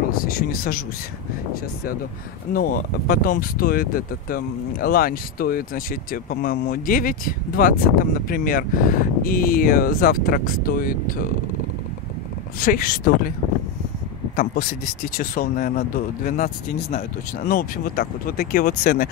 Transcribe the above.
Еще не сажусь, сейчас сяду. Но потом стоит этот ланч стоит, значит, по-моему, 9,20 там, например. И завтрак стоит 6, что ли. Там после 10 часов, наверное, до 12, не знаю точно. Ну, в общем, вот так вот. Вот такие вот цены.